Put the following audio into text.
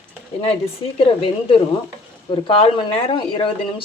ஏன்னா இது சீக்கிரம் வெந்துடும். ஒரு 1/4 மணி நேரம் 20 நிமிஷம்.